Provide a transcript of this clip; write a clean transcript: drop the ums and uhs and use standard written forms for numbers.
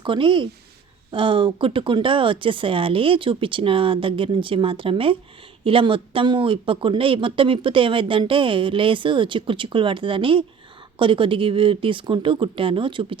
కొని కుట్టుకుంటూ వచ్చేసేయాలి చూపించిన దగ్గర నుంచి మాత్రమే. ఇలా మొత్తము ఇప్పకుండా, మొత్తం ఇప్పితే ఏమైందంటే లేసు చిక్కులు చిక్కులు పడుతుందని కొద్ది కొద్దిగా ఇవి తీసుకుంటూ కుట్టాను. చూపించిన.